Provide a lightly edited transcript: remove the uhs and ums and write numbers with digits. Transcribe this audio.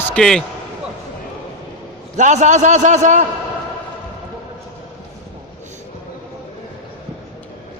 Hezky. Za.